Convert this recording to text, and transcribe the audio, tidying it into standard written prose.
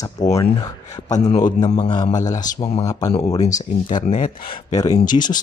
Sa porn, panonood ng mga malalaswang mga panoorin sa internet. Pero in Jesus'